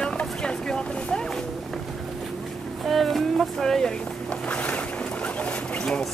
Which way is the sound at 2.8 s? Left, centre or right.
Centre.